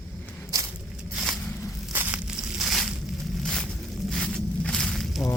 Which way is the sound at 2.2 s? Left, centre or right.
Centre.